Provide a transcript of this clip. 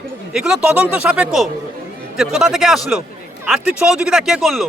এগুলো তদন্ত সাপেক্ষ যে কোথা থেকে আসলো, আর্থিক সহযোগিতা কে করলো।